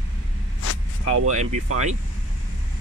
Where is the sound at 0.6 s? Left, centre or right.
Left.